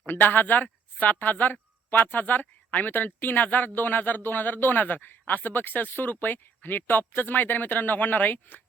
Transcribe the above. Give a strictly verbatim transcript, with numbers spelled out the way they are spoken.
दहा हजार, सात हजार, पाच हजार आणि मित्रांनो तीन हजार, दोन हजार, दोन हजार, दोन हजार असं बक्षीस स्वरूप आहे आणि टॉपचंच मैदान मित्रांनो होणार आहे.